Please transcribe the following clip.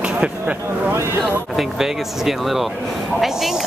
I think Vegas is getting a little I think